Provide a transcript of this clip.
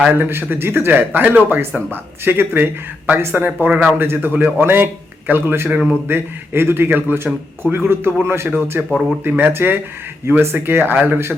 আয়ারল্যান্ডের সাথে জিতে যায় তাহলেও পাকিস্তান বাদ। সেক্ষেত্রে পাকিস্তানের পরের রাউন্ডে যেতে হলে অনেক ক্যালকুলেশনের মধ্যে এই দুটি ক্যালকুলেশন খুবই গুরুত্বপূর্ণ। সেটা হচ্ছে পরবর্তী ম্যাচে ইউএসএকে আয়ারল্যান্ডের সাথে।